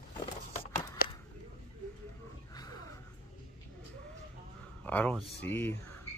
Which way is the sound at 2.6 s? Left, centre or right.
Centre.